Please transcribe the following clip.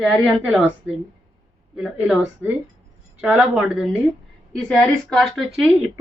శారీ అంతా ఇలా వస్తుందండి, ఇలా ఇలా వస్తుంది. చాలా బాగుంటుందండి. ఈ శారీస్ కాస్ట్ వచ్చి ఇప్పుడు.